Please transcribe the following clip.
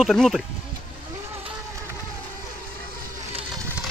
Внутрь, внутрь.